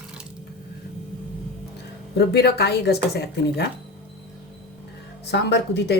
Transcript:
ರುಬ್ಬಿರೋ ಕಾಯಿ ಗಸಗಸೆ ಹಾಕ್ತೀನಿ. ಈಗ ಸಾಂಬಾರು ಕುದೀತಾ.